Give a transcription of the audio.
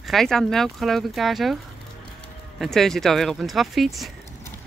Geit aan het melken geloof ik daar zo. En Teun zit alweer op een trapfiets.